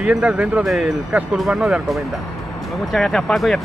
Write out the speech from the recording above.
Viviendas dentro del casco urbano de Alcobendas. Pues muchas gracias, Paco, y